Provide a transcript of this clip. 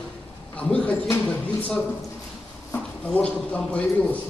А мы хотим добиться того, чтобы там появилось.